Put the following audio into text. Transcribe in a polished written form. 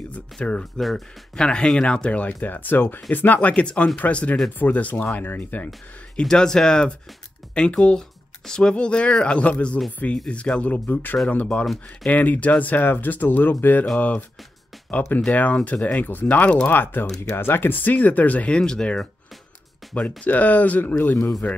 They're kind of hanging out there like that. So it's not like it's unprecedented for this line or anything. He does have ankle swivel there. I love his little feet. He's got a little boot tread on the bottom, and he does have just a little bit of up and down to the ankles. Not a lot though, you guys. I can see that there's a hinge there, but it doesn't really move very